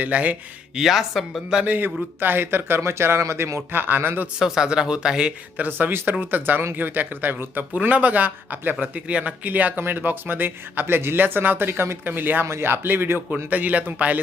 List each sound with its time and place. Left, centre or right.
0.0 s speech: right
0.8 s speech: centre
1.6 s speech: right
3.8 s speech: right
4.4 s speech: centre
5.8 s speech: right
12.5 s speech: right
13.3 s speech: right